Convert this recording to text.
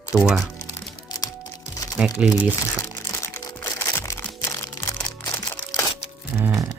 ตัว Max Release นะครับ